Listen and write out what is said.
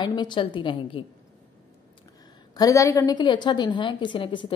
में चलती रहेंगी। खरीदारी करने के लिए अच्छा दिन है। किसी न किसी।